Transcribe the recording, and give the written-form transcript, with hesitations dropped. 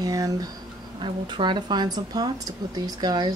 And I will try to find some pots to put these guys